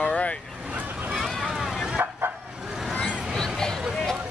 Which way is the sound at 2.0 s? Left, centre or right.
Right.